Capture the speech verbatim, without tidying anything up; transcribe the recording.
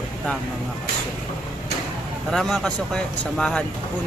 Ta mga kasuke. Tara mga kasuke, samahan po.